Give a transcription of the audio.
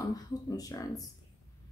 Health insurance.